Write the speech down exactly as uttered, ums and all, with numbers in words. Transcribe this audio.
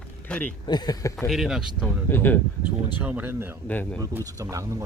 페리 페리 낚시터 오늘 또 좋은 체험을 했네요. 네네. 물고기 직접 낚는.